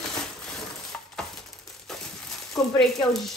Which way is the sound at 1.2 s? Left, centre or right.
Centre.